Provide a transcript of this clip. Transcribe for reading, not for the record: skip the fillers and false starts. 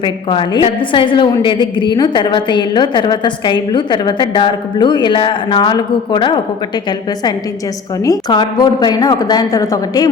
పెట్టుకోవాలి. పెద్ద సైజులో ఉండేది గ్రీన్, తర్వాత ఎల్లో, తర్వాత స్కై బ్లూ, తర్వాత డార్క్ బ్లూ, ఇలా నాలుగు కూడా ఒక్కొక్కటి కలిపేసి అంటించేసుకొని కార్డ్బోర్డ్ పైన ఒకదాని తర్వాత ఒకటి.